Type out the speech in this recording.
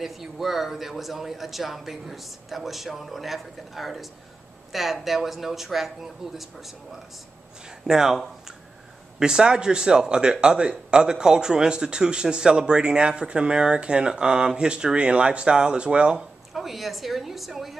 If you were, there was only a John Biggers that was shown, or an African artist, that there was no tracking who this person was. Now, besides yourself, are there other cultural institutions celebrating African American history and lifestyle as well? Oh yes, here in Houston we